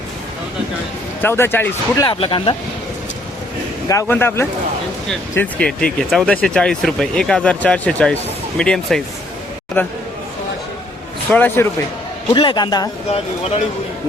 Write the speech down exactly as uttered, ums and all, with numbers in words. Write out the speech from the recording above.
चौदा चाळीस. कुठला आहे आपला कांदा? गाव कोणता आपलं? चिंचके. ठीक आहे. चौदाशे चाळीस रुपये, एक हजार चारशे चाळीस, मीडियम साईज. सोळाशे रुपये. कुठला आहे कांदा हा?